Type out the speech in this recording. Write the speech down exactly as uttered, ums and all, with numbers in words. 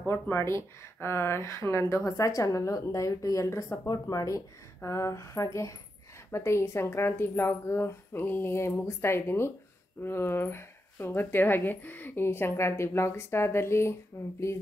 Support ಮಾಡಿ. ನಂದು ಹೊಸ ಚಾನಲ್ಲು, ದಯವಿಟ್ಟು ಎಲ್ಲರೂ ಸಪೋರ್ಟ್ ಮಾಡಿ. ಹಾಗೆ ಮತ್ತು ಈ ಸಂಕ್ರಾಂತಿ ವ್ಲಾಗ್ ಇಲ್ಲಿ ಮುಗಿಸ್ತಾ ಇದ್ದೀನಿ. ಗೊತ್ತಿರೋ ಹಾಗೆ ಈ ಸಂಕ್ರಾಂತಿ ವ್ಲಾಗ್ ಇಷ್ಟ ಆದಲ್ಲಿ ಪ್ಲೀಸ್.